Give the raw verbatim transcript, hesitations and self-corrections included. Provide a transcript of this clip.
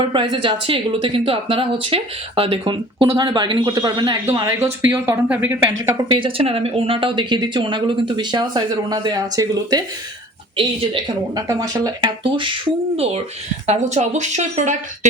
প্রাইসে যাচ্ছে এগুলোতে কিন্তু আপনারা হচ্ছে আহ, দেখুন, কোনো ধরনের বার্গেনিং করতে পারবেন না। একদম আড়াই গজ পিওর কটন ফ্যাব্রিকের প্যান্টের কাপড় পেয়ে যাচ্ছেন। আর আমি ওড়নাটাও দেখিয়ে দিচ্ছি, ওড়নাগুলো কিন্তু বিশাল সাইজের ওড়না দেওয়া আছে এগুলোতে। এই যে দেখেন ওড়নাটা মাশাআল্লাহ এত সুন্দর। আর হচ্ছে অবশ্যই প্রোডাক্ট।